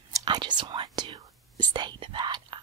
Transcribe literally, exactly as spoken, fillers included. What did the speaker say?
I just want to state that.